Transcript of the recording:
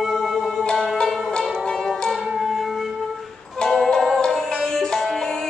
恋し。